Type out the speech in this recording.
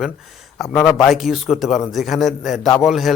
আপনারা bike use করতে পারেন, যেখানে ডাবল।